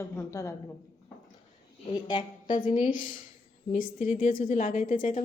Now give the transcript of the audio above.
ঘন্টা লাগলো। এই একটা জিনিস মিস্ত্রি দিয়ে যদি লাগাইতে চাইতাম।